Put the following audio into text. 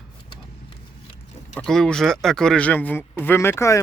А коли вже екорежим вимикаємо,